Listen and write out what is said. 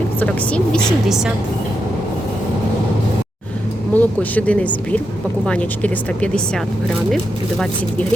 47,80. Молоко щоденний збір, пакування 450 грамів, 22.